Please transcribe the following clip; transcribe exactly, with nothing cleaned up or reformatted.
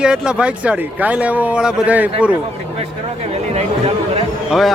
એટલા ભાગશાળી, કાલે આવવા વાળા બધા પૂરું. રિક્વેસ્ટ કરો કે વહેલી રાઈડ ચાલુ કરે. હવે.